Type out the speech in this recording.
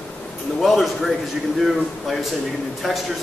And the welder's great because you can do, like I said, you can do textures.